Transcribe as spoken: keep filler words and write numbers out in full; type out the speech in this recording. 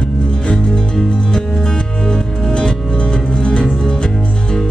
(no speech)